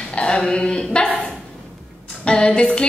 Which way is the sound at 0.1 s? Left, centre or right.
Centre.